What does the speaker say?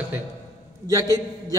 सकते हैं, या